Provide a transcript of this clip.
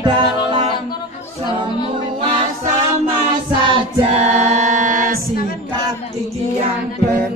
Dalam semua sama saja, sikat gigi yang benar.